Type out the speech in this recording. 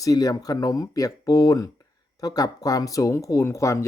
สี่เหลี่ยมขนมเปียกปูน เท่ากับความสูงคูณความ